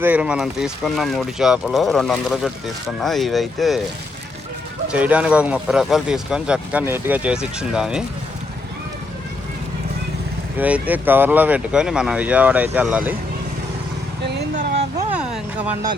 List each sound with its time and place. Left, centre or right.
0.0 s speech: centre
4.9 s speech: centre
10.6 s speech: centre
14.3 s vehicle: right
14.9 s a sound: centre